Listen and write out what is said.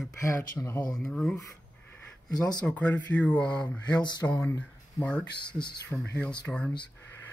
A patch and a hole in the roof. There's also quite a few hailstone marks. This is from hailstorms.